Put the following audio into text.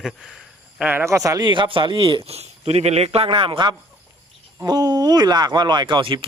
แล้วก็สาลี่ครับสาลี่ตัวนี้เป็นเล็กลากน้ำครับ มุ้ยลากมา190